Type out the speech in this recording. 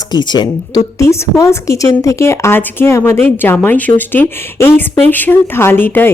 Kitchen. তো তিসওয়াজ kitchen থেকে আজকে আমাদের জামাই ষষ্ঠীর এই স্পেশাল থালিটা।